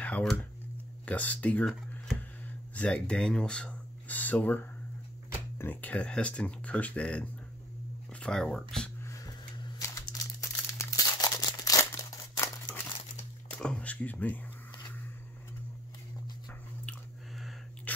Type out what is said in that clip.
Howard, Gus Steger, Zach Daniels, Silver, and a Heston Kjerstad fireworks. Oh, excuse me.